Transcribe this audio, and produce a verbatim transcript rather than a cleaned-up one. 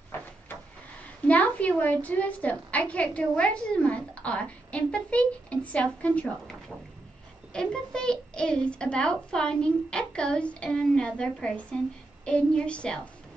Now a few words of wisdom. Our character words of the month are empathy and self-control. Empathy is about finding echoes in another person in yourself.